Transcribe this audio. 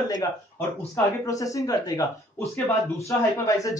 लेगा और उसका आगे प्रोसेसिंग कर देगा। उसके बाद दूसरा हाइपरवाइजर।